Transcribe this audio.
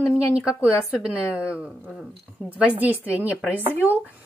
На меня никакое особенное воздействие не произвел.